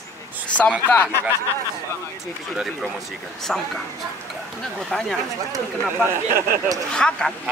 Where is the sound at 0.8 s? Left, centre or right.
Left.